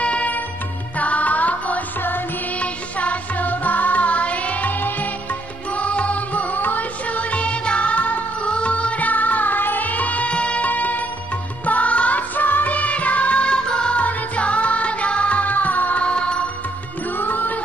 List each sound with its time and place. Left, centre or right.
0.0 s music: left
5.8 s music: left
17.2 s music: left